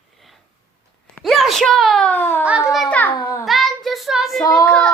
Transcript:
Yaşa! Arkadaşlar, ben Cesur abimin Sağ.